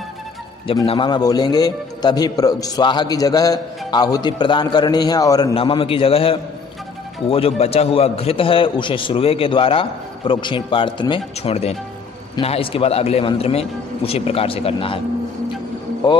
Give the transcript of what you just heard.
जब नमः बोलेंगे तभी स्वाहा की जगह आहुति प्रदान करनी है और नमः की जगह वो जो बचा हुआ घृत है उसे सुरवे के द्वारा प्रोक्षण पात्र में छोड़ देना है। इसके बाद अगले मंत्र में उसी प्रकार से करना है।